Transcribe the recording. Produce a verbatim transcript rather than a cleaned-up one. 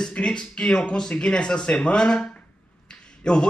Inscritos que eu consegui nessa semana. Eu vou